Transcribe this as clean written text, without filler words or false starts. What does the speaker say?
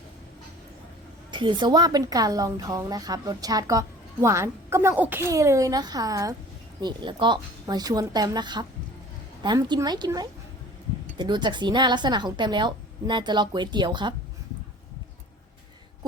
ถือซะว่าเป็นการลองท้องนะครับ รสชาติก็หวานกำลังโอเคเลยนะคะ นี่แล้วก็มาชวนแตมนะครับ แตมกินไหมกินไหม แต่ดูจากสีหน้าลักษณะของแตมแล้ว น่าจะรอก๋วยเตี๋ยวครับ